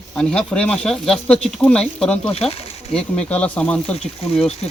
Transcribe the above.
आणि ह्या फ्रेम अशा जास्त चिटकून नाही, परंतु अशा एकमेकाला समांतर चिटकून व्यवस्थित.